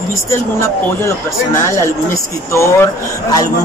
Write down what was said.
¿Tuviste algún apoyo en lo personal, algún escritor, algún